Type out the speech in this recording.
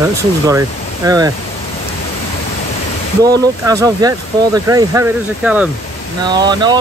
Sun's got in. Anyway, no luck as of yet for the grey heron, is it, Callum? No, no.